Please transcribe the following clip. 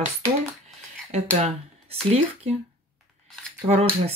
Простой. Это сливки, творожный.